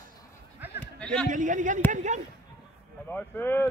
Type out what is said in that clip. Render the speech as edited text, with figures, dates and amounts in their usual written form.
Igen, igen, igen, igen, igen, igen. Hold øje, Fed.